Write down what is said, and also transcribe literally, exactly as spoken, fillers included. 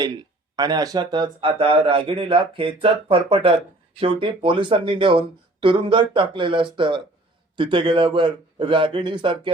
आणि अशातच आता रागिणीला खेचत फरफटत शेवटी पोलिसांनी नेऊन तुरुंगात टाकलेलं असतं. तिथे गेल्यावर रागिणी सारख्या.